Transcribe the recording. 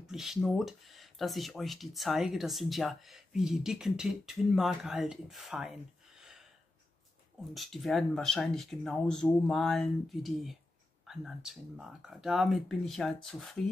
Nicht Not, dass ich euch die zeige. Das sind ja wie die dicken Twinmarker halt in fein. Und die werden wahrscheinlich genau so malen wie die anderen Twinmarker. Damit bin ich ja zufrieden.